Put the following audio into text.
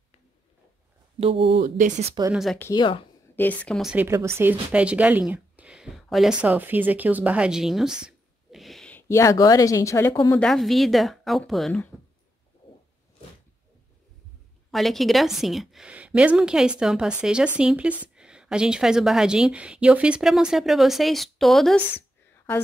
Desses panos aqui, ó. Desses que eu mostrei pra vocês do pé de galinha. Olha só, eu fiz aqui os barradinhos. E agora, gente, olha como dá vida ao pano. Olha que gracinha. Mesmo que a estampa seja simples, a gente faz o barradinho. E eu fiz pra mostrar pra vocês todas as